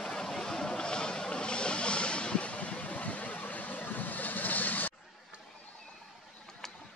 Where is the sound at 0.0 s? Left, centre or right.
Centre; by 4.9 s left.